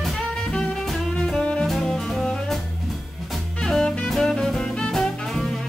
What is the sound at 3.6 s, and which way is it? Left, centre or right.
Music, centre.